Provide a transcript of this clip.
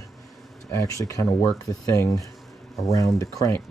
To actually kind of work the thing around the crank.